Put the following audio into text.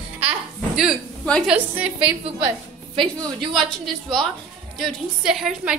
Dude, my cousin said Facebook, but Facebook, you watching this vlog? Dude, he said here's my.